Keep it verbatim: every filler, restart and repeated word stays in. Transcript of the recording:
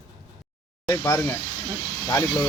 பாருங்க, காலிஃப்ளவர்.